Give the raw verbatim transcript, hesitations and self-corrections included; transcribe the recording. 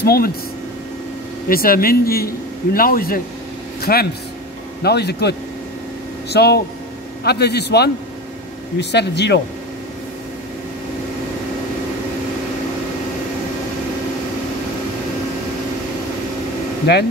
Moment is a mean you now is a clamps. Now is good. So after this one, you set zero. Then.